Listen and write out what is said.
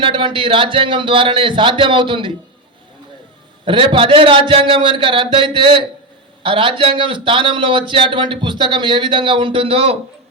రాజ్యాంగం ద్వారానే సాధ్యమవుతుంది. రేపు అదే రాజ్యాంగం కనుక రద్దయితే ఆ రాజ్యాంగం స్థానంలో వచ్చేటువంటి పుస్తకం ఏ విధంగా ఉంటుందో.